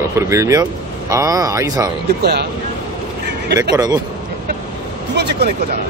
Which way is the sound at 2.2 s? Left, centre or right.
Right.